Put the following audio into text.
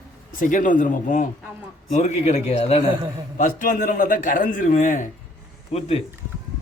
Second வந்துடும் பார்ப்போம். ஆமா. நொறுக்கி கிடைக்க அதானே. ஃபர்ஸ்ட் வந்துடும்னா தான் கரைஞ்சிருமே. ஊத்து.